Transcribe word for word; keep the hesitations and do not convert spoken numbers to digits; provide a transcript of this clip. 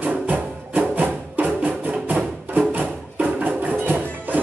(no speech)